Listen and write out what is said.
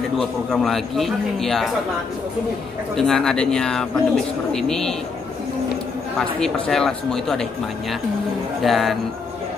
Ada dua program lagi ya. Dengan adanya pandemi seperti ini, pasti percayalah semua itu ada hikmahnya dan.